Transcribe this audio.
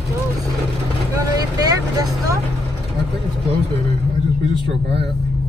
Close. You wanna eat there, Vedasto? I think it's closed, baby. We just drove by it.